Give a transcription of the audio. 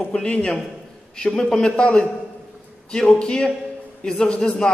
Поколінням, щоб ми пам'ятали ті роки і завжди знали.